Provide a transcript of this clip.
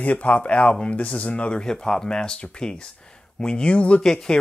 Hip-hop album. This is another hip-hop masterpiece. When you look at K.